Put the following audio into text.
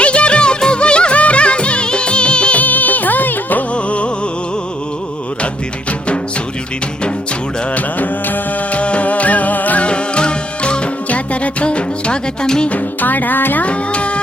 వెయ్యరు పువ్వుల హారాన్ని. హోయ్. ఓ రాత్రిలో సూర్యుడిని చూడాలా? జాతరతో స్వాగతమే పాడాలా.